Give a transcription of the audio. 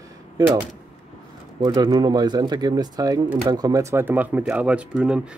Genau. Wollte euch nur nochmal das Endergebnis zeigen und dann können wir jetzt weitermachen mit den Arbeitsbühnen.